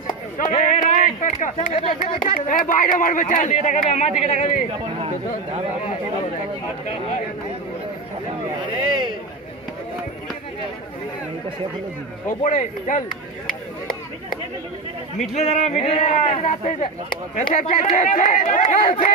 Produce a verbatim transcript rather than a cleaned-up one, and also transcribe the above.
এ right, এ বাইরে মারবে, চল। দিকে তাকাবে, আমার দিকে তাকাবি। ওপরে চল, মিডলে দাঁড়া, মিডলে দাঁড়া। Save save save save.